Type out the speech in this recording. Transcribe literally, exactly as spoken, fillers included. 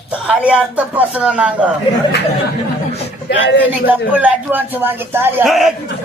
தாலி அர்த்த பசங்க நாங்க. எத்தனை கப்பல் அட்வான்ஸ் வாங்கி தாலி.